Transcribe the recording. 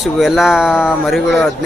ಇವೆಲ್ಲ ಮರಿಗಳು.